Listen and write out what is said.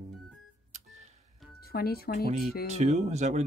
2022. Is that what it